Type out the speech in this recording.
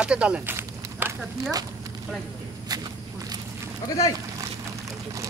হাতে ডালেন। ওকে যাই।